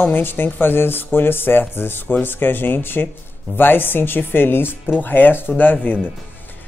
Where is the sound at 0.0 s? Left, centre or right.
Left.